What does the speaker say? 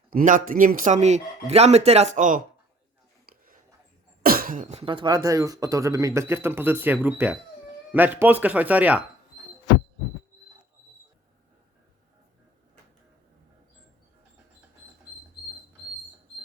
Nad Niemcami. Gramy teraz o naprawdę już o to, żeby mieć bezpieczną pozycję w grupie. Mecz Polska-Szwajcaria.